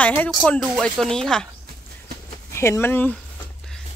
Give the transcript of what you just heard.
ให้ทุกคนดูไอ้ตัวนี้ค่ะ เห็นมัน